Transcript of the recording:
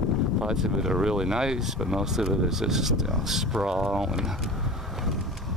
Parts of it are really nice, but most of it is just, you know, sprawl and